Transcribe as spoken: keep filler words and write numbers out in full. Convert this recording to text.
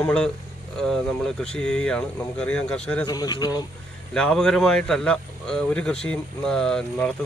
നമ്മൾ നമ്മൾ കൃഷി ചെയ്യുകയാണ്. നമുക്കറിയാം, കർഷകരെ സംബന്ധിച്ചിടത്തോളം ലാഭകരമായിട്ടല്ല ഒരു കൃഷിയും നടത്തുന്നത്.